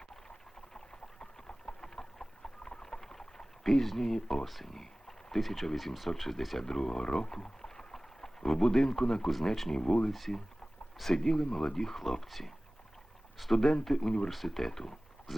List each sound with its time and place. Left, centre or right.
1.2 s a sound: centre
3.8 s speech: centre
10.1 s speech: centre
11.0 s speech: centre